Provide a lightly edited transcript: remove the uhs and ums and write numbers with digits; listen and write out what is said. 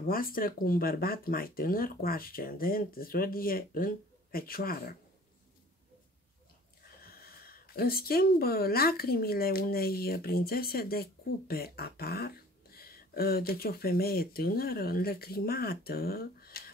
Voastră cu un bărbat mai tânăr, cu ascendent zodie în Fecioară. În schimb, lacrimile unei prințese de cupe apar, deci o femeie tânără, înlăcrimată.